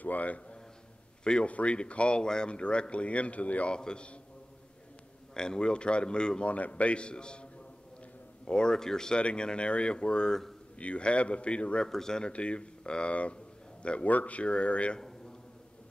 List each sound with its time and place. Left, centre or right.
0.0 s a sound: left
1.4 s speech: left
3.6 s speech: left
5.3 s speech: left
6.4 s a man's voice: left
8.5 s speech: left
9.1 s speech: left
10.8 s speech: left
11.8 s speech: centre
12.3 s speech: left
13.1 s a man's voice: left